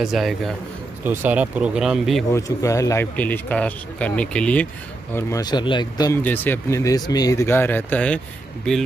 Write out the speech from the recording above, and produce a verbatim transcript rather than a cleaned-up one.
जाएगा। तो सारा प्रोग्राम भी हो चुका है लाइव टेलीकास्ट करने के लिए। और माशाल्लाह एकदम जैसे अपने देश में ईदगाह रहता है, बिल्कुल।